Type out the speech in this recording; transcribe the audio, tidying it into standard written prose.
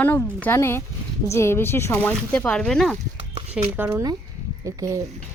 জানে যে বেশি সময় দিতে পারবে না, সেই কারণে একে।